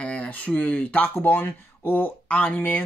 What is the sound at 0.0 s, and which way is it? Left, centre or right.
Speech, left.